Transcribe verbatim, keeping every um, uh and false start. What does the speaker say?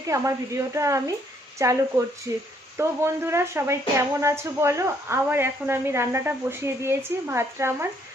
আমার ভিডিওটা আমি চালু করছি। তো বন্ধুরা, সবাই কেমন আছো বলো? আবার এখন আমি রান্নাটা বসিয়ে দিয়েছি, ভাতটা আমার।